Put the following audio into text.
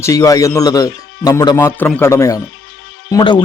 ചെയ്യുക എന്നുള്ളത് നമ്മുടെ മാത്രം കടമയാണ്. നമ്മുടെ.